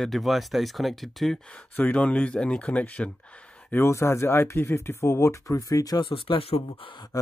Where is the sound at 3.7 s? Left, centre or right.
Left.